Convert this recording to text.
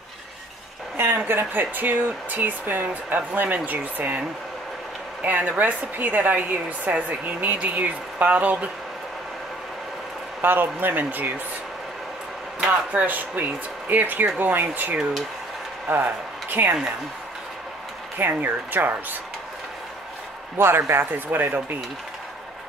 And I'm going to put 2 teaspoons of lemon juice in. And the recipe that I use says that you need to use bottled lemon juice, not fresh squeezed, if you're going to can them, can your jars. Water bath is what it'll be.